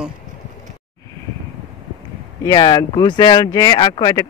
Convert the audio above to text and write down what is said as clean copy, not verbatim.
Ya, Guzel je, aku ada.